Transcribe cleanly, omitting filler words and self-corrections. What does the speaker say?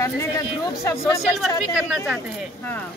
करने का ग्रुप सब सोशल वर्क भी करना चाहते हैं। हाँ।